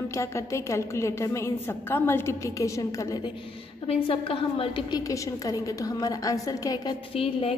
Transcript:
हम क्या करते हैं, कैलकुलेटर में इन सब का मल्टीप्लिकेशन कर लेते हैं। अब इन सब का हम मल्टीप्लिकेशन करेंगे तो हमारा आंसर क्या आएगा, 3 लाख।